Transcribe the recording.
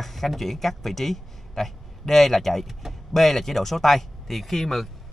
Khanh chuyển các vị trí. Đây, D là chạy, B là chế độ số tay. Thì khi mà